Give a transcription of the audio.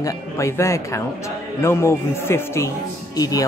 By their count, no more than 50 EDL.